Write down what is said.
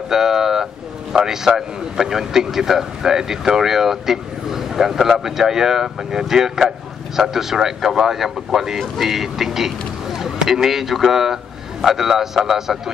Barisan penyunting kita, the editorial team, yang telah berjaya menyediakan satu surat khabar yang berkualiti tinggi. Ini juga adalah salah satu.